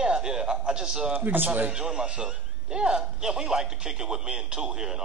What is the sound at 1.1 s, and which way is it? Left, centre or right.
Speech, right.